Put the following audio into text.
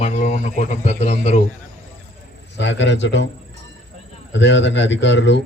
మండలంలో ఉన్న కూటమి పెద్దలందరూ సహకరించడం, అదేవిధంగా అధికారులు.